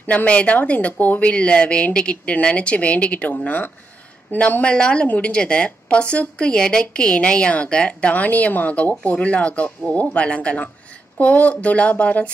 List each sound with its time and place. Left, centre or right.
0.0 s a woman's voice: left